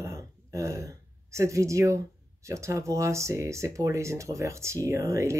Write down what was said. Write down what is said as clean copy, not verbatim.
Cette vidéo sur ta voix, c'est pour les introvertis, hein, et